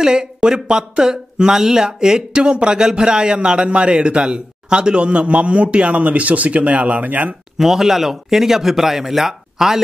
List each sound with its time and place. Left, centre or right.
0.0 s speech: centre; by 7.3 s right
7.5 s speech: centre